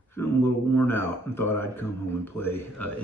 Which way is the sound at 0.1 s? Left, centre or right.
Centre.